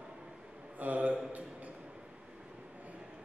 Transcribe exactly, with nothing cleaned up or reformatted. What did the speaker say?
Uh,